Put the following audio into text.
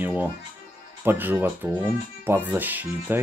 Него под животом, под защитой.